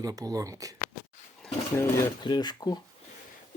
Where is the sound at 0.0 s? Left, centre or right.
Right.